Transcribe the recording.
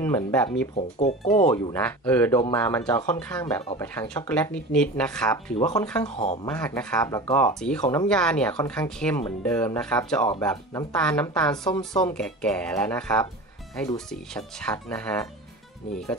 เหมือนแบบมีผงโกโก้อยู่นะดมมามันจะค่อนข้างแบบออกไปทางช็อกโกแลตนิดๆนะครับถือว่าค่อนข้างหอมมากนะครับแล้วก็สีของน้ำยาเนี่ยค่อนข้างเข้มเหมือนเดิมนะครับจะออกแบบน้ำตาลส้มๆแก่ๆแล้วนะครับให้ดูสีชัดๆนะฮะ นี่ก็